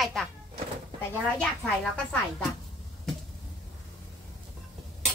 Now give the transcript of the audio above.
จ้ะ แต่เราอยากใส่เราก็ใส่จ้ะ